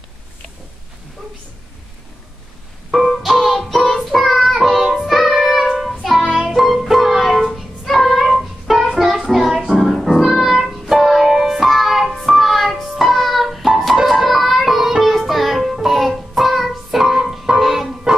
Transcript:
Oops. It is starting, start, start, start, start, start, start, start, start, start, start, start, start, start. If you start, then so sad and.